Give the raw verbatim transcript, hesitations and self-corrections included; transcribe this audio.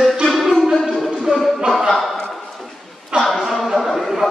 Chứng minh thân chủ chúng tôi ngoại phạm. Tại vì sao tôi dám khẳng định như vậy?